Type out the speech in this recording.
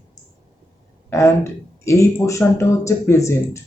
And এই পোর্শনটা হচ্ছে প্রেজেন্ট।